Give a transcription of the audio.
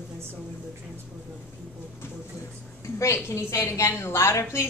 Vessel in the transport of people or goods. Great. Can you say it again louder, please?